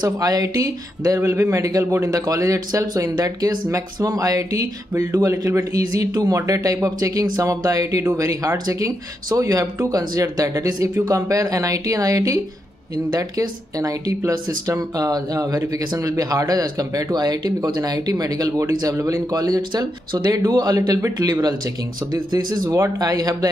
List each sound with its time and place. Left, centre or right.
0.0 s speech: right
1.2 s speech: right
1.7 s speech: right
8.0 s speech: right
8.3 s speech: right
22.9 s speech: right